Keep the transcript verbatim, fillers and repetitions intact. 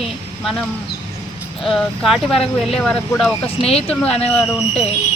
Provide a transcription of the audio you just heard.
మనం ఆ, కాటి వరకు వెళ్ళే వరకు కూడా ఒక స్నేహితుడు అనేవాడు ఉంటే.